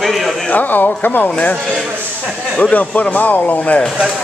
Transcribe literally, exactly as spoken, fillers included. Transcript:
Uh-oh, come on now. We're gonna put them all on there.